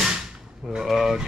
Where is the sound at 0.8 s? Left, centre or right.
Centre.